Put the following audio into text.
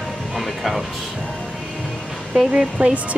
On the couch. Favorite place to